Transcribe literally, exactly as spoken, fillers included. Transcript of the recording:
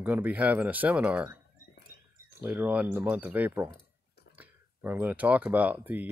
I'm gonna be having a seminar later on in the month of April where I'm gonna talk about the